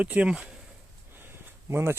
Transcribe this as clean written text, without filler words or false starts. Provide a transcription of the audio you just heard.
Потім ми.